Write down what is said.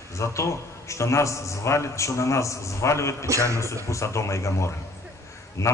За то, что на нас взваливают печальную судьбу Содома и Гоморры.